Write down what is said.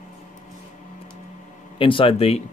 Inside the